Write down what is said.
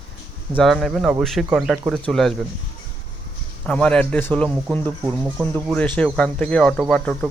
যারা নেবেন অবশ্যই কন্ট্যাক্ট করে চলে আসবেন। আমার অ্যাড্রেস হলো মুকুন্দপুর। মুকুন্দপুর এসে ওখান থেকে অটো বা টোটো।